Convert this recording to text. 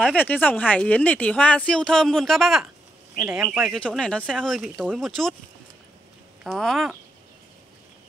Nói về cái dòng hải yến này thì hoa siêu thơm luôn các bác ạ. Đây để em quay cái chỗ này nó sẽ hơi bị tối một chút. Đó.